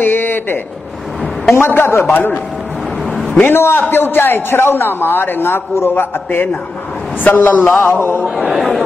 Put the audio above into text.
တဲ့ အွမ်မတ်ကပြော ဘာလို့လဲ။ မင်းတို့ကပြုတ်ကြရင်ခြေထောက်နာမှာတဲ့၊ ငါကိုတော်ကအသည်းနာမှာ။ ဆလလောဟူ။